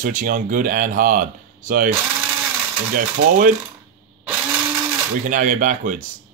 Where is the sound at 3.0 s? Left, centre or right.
Right.